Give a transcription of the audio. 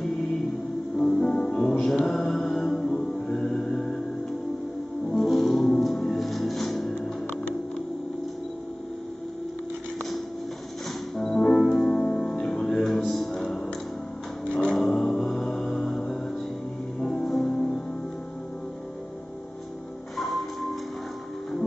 Muža potrebuje. Nebudem sa báť.